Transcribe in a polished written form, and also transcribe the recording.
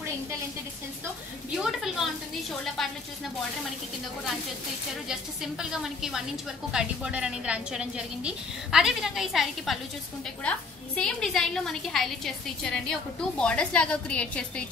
కూడా ఇంత length distance తో బ్యూటిఫుల్ గా ఉంటుంది. షోల్డర్ పార్ట్ లో చూసిన బార్డర్ మనకి కింద కూడా రన్ చేస్తూ ఇచ్చారు. జస్ట్ సింపుల్ గా మనకి 1 ఇంచ్ వరకు కడ్డీ బార్డర్ అనేది రన్ చేయడం జరిగింది. అదే విధంగా ఈ శారీకి పళ్ళు చూసుకుంటే కూడా సేమ్ డిజైన్ లో మనకి హైలైట్ చేస్తూ ఇచ్చారండి. ఒక 2 బార్డర్స్ లాగా క్రియేట్ చేస్తూ.